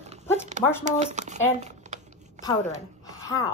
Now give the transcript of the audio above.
Put marshmallows and powder in. How?